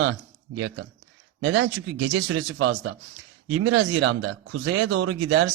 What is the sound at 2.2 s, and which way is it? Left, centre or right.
Speech, right.